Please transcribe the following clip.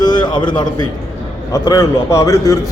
അവർ നടത്തി, അത്രയേ ഉള്ളൂ. അപ്പോൾ അവർ തീർച്ചയായും.